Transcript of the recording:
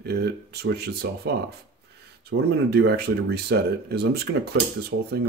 it switched itself off. So what I'm going to do actually to reset it is I'm just going to click this whole thing.